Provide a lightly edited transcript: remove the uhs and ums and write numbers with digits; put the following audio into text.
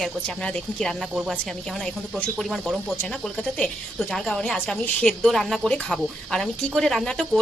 করছি, আপনারা দেখুন কি রান্না করবো আজকে আমি। কেননা এখন তো প্রচুর পরিমাণ গরম পড়ছে না কলকাতাতে, তো যার কারণে আজকে আমি সেদ্ধ রান্না করে খাবো। আর আমি কি করে রান্নাটা